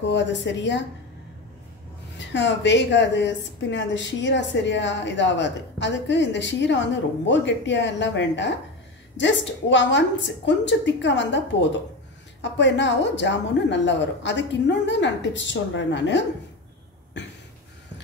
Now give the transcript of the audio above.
அது சரியாக வேகாது, பின்ன அந்த ஷீரா சரியாக இதாகாது. அதுக்கு இந்த ஷீரா வந்து ரொம்ப கெட்டியாக எல்லாம் வேண்டாம், ஜஸ்ட் ஒன்ஸ் கொஞ்சம் திக்காக வந்தால் போதும். அப்போ என்ன ஆகும், ஜாமுன்னு நல்லா வரும். அதுக்கு இன்னொன்று நான் டிப்ஸ் சொல்கிறேன் நான்.